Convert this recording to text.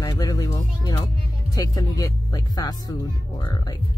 I literally will, you know, take them to get like fast food or like